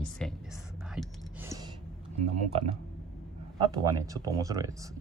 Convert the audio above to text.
2000円です。はい。こんなもんかな。あとはね、ちょっと面白いやつ。